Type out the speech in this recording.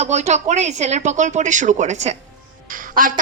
বৈঠক করে এই সেলের প্রকল্পটি শুরু করেছে। আর।